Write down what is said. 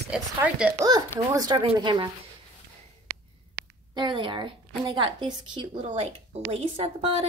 It's hard to, ugh, I'm almost dropping the camera. There they are. And they got this cute little like lace at the bottom.